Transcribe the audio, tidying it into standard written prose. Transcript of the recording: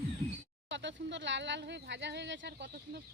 কত সুন্দর লাল লাল হয়ে ভাজা হয়ে গেছে আর কত সুন্দর।